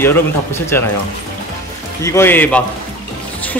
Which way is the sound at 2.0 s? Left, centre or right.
Centre.